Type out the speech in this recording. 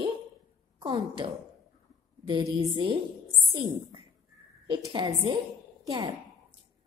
Counter. There is a sink. It has a tap.